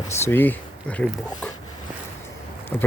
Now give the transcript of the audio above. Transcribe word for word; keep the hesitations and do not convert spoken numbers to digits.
Свій грибок.